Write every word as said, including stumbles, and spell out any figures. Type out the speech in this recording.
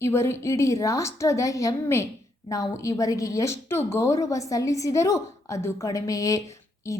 ಇವರು ಇಡೀ ರಾಷ್ಟ್ರದ ಹೆಮ್ಮೆ. ನಾವು ಇವರಿಗೆ ಎಷ್ಟು ಗೌರವ ಸಲ್ಲಿಸಿದರೂ ಅದು ಕಡಿಮೆಯೇ. ಈ.